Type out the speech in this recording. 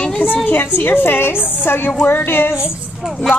Because we can't see your face. So your word is.